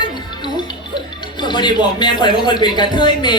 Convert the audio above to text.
ข่อยบ่ได้บอกแม่ข่อยว่าข่อยเป็นกระเทยแม่